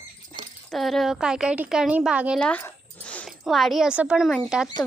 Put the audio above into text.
तर काय काय ठिकाणी बागेला वाडी असं पण म्हणतात.